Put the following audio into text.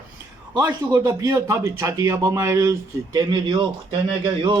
Açtık orada bir yer, tabii çatı yapamayız, demir yok, teneke yok.